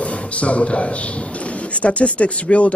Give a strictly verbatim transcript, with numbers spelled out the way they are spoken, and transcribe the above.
Sabotage. Statistics reeled.